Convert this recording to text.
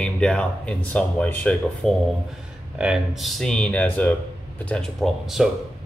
Out in some way, shape or form and seen as a potential problem. So